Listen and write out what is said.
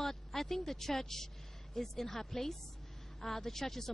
I think the church is in her place. The church is